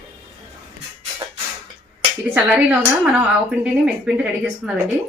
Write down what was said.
ఇది చల్లారిలోగా మనం ఆవు పిండిని మెంతిపిండి రెడీ చేసుకుందామండి.